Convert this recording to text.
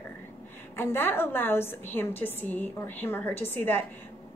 And that allows him to see, or him or her to see, that